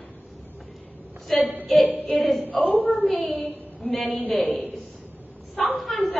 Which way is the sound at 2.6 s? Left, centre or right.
Left.